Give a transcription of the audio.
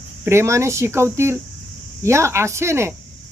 प्रेमाने शिकवतील या आशेने.